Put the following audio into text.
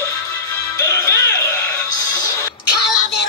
De Veras! Calavera.